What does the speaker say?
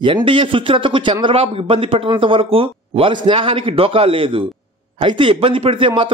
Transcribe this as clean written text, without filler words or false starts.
NDA సుస్థిరతకు Chandrababu ఇబ్బంది పెట్టినంత వరకు వారి స్నేహానికి డోకా లేదు. అయితే ఇబ్బంది పెడితే మాత్రం.